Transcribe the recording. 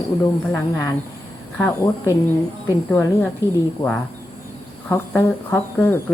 อุดมพลังงาน ข้าวโอ๊ตเป็นตัวเลือกที่ดีกว่า คอคเกอร์